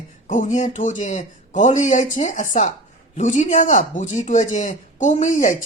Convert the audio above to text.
ဂုံညင်းထိုးခြင်းဂေါ်လီရိုက်ခြင်းအစလူကြီးများကဘူကြီးတွဲခြင်းကိုမီးရိုက်။